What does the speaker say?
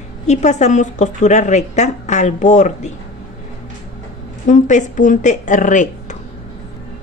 Y pasamos costura recta al borde, un pespunte recto.